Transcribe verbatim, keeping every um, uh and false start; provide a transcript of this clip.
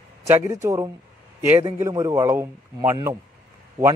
ചകിരിച്ചോറും ഏതെങ്കിലും ഒരു വളവും മണ്ണും.